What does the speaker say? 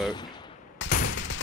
Boat.